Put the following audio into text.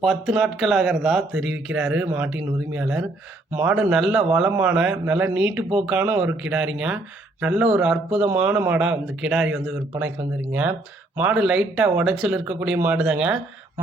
10 நாட்கள் ஆகிறதா தெரிவிக்கிறாரு மாட்டின் உரிமையாளர். மாடு நல்ல வளமான, நல்ல நீட்டு போக்கான ஒரு கிடாரிங்க. நல்ல ஒரு அற்புதமான மாடாக இந்த கிடாரி வந்து விற்பனைக்கு வந்துருங்க. மாடு லைட்டாக உடைச்சல் இருக்கக்கூடிய மாடு தாங்க.